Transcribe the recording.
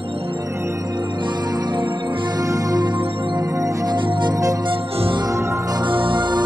(no speech)